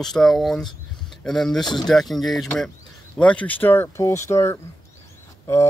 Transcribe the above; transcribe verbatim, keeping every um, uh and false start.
Style ones. And then this is deck engagement. Electric start, pull start. Uh,